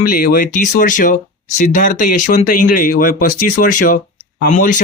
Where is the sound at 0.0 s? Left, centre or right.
Left.